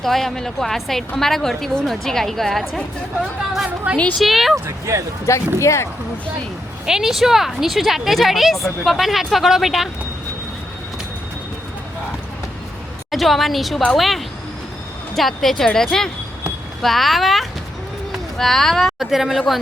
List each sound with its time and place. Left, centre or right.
0.0 s a woman's voice: centre
3.9 s a woman's voice: centre
4.2 s a woman's voice: centre
4.5 s speech: right
5.5 s speech: left
6.8 s a woman's voice: centre
13.1 s a woman's voice: centre